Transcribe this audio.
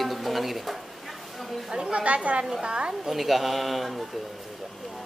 Tumpengan gini. Paling buat acara nikahan. Oh, nikahan gitu.